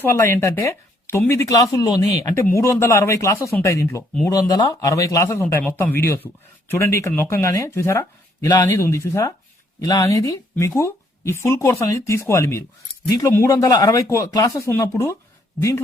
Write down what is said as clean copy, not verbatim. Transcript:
వల్ల ఏంటంటే 9 క్లాసుల్లోనే అంటే 360 క్లాసెస్ ఉంటాయి. దీంట్లో 360 క్లాసెస్ ఉంటాయి మొత్తం వీడియోస్. చూడండి, ఇక్కడ నొక్కంగానే చూసారా, ఇలా అనేది ఉంది. చూసారా, ఇలా అనేది మీకు ఈ ఫుల్ కోర్స్ అనేది తీసుకోవాలి మీరు. దీంట్లో 360 క్లాసెస్ ఉన్నప్పుడు దీంట్లో.